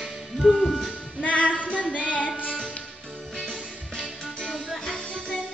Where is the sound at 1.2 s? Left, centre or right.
Left.